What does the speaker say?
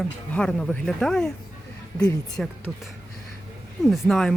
Гарно виглядає. Дивіться, як тут, ну, не знаю.